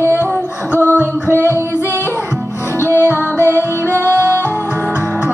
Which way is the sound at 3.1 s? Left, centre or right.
Right.